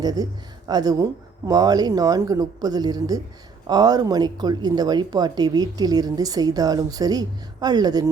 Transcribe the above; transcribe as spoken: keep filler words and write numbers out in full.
அதுவும் மாலை நான்கு முப்பதிலிருந்து ஆறு மணிக்குள் இந்த வழிபாட்டை வீட்டிலிருந்து செய்தாலும் சரி அல்லது.